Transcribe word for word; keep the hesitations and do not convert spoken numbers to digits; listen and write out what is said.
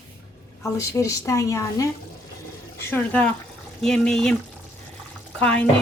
Alışverişten yani. Şurada yemeğim kaynıyor.